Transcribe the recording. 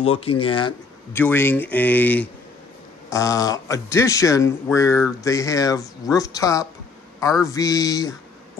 Looking at doing a addition where they have rooftop RV.